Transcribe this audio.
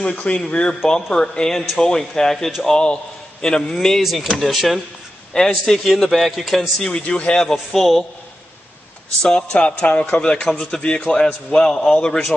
Clean rear bumper and towing package, all in amazing condition. As you take you in the back, you can see we do have a full soft top tonneau cover that comes with the vehicle as well. All the original.